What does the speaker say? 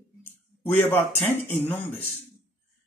We were about 10 in numbers.